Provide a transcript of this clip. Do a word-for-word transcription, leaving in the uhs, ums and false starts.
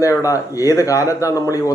എവിടെ ഏത് കാലത്താണ് നമ്മൾ ഈ?